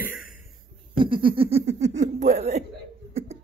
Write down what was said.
No puede.